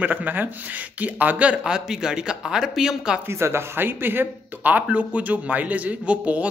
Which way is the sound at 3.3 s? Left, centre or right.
Right.